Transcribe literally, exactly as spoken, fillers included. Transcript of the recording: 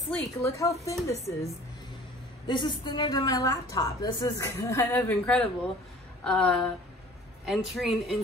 Sleek. Look how thin this is. This is thinner than my laptop. This is kind of incredible. Uh, entering into